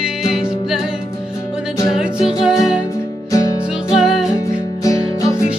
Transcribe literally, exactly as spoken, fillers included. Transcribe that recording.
Ich bleib. Und dann schau ich zurück, zurück auf die